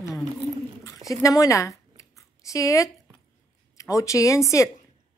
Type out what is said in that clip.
Sit na muna. Sit. Ochin, sit.